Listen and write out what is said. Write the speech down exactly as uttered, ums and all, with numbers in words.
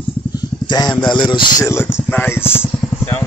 Damn, that little shit looks nice. Sound.